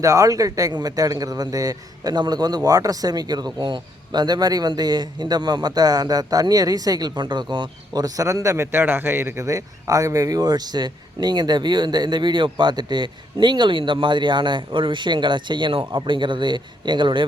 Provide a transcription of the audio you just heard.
இந்த algal tank மெத்தடுங்கிறது வந்து நம்மளுக்கு வந்து வாட்டர் சேமிக்கிறதுக்கும், அதே மாதிரி வந்து இந்த மற்ற அந்த தண்ணியை ரீசைக்கிள் பண்ணுறதுக்கும் ஒரு சிறந்த மெத்தடாக இருக்குது. ஆகவே வியூவர்ஸு, நீங்கள் இந்த வீடியோ பார்த்துட்டு நீங்களும் இந்த மாதிரியான ஒரு விஷயங்களை செய்யணும் அப்படிங்கிறது எங்களுடைய.